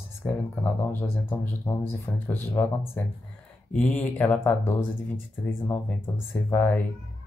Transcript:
Se inscreve no canal, dá um joinha, tamo junto, vamos em frente que hoje vai acontecendo. E ela tá 12 de 23,90. Você vai.